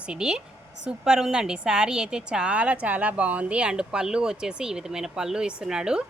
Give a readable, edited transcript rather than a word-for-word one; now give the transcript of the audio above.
ఇది సూపర్ ఉందండి. శారీ అయితే చాలా చాలా బాగుంది. అండ్ పళ్ళు వచ్చేసి ఈ విధమైన పళ్ళు ఇస్తున్నాడు.